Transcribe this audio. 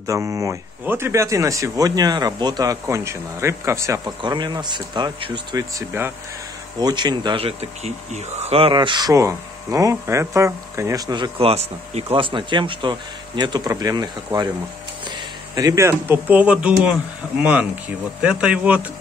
Домой. Вот, ребята, и на сегодня работа окончена. Рыбка вся покормлена, сыта, чувствует себя очень даже таки и хорошо. Но это, конечно же, классно. И классно тем, что нету проблемных аквариумов. Ребят, по поводу манки. Вот этой вот.